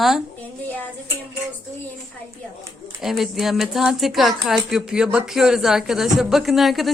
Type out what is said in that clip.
Ben de Yağız Efe'nin bozduğu yeni kalbi yaptım. Evet ya, Metehan tekrar kalp yapıyor. Bakıyoruz arkadaşlar. Bakın arkadaşlar.